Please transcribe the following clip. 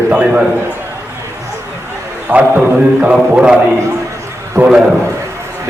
தலைவர், ஆற்றல் மிகு கள போராளி தோழர்.